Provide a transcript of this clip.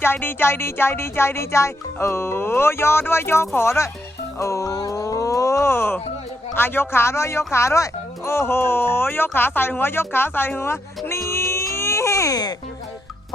ใจดีใจดีใจดีใจดีใจ เออย่อด้วยย่อขอด้วย โอ้ อายกขาด้วยยกขาด้วย โอ้โห ยกขาใส่หัว ยกขาใส่หัว นี่